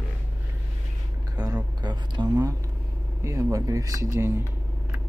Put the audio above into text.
Коробка автомат и обогрев сидений.